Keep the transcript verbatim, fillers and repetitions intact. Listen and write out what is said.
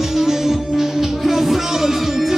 Казалось бы,